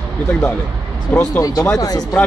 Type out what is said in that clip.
І так далі. Просто давайте це справді.